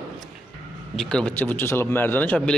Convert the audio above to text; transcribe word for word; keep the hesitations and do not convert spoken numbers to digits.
जिक्र बच्चे बुच्चे सब मार देना चाबी।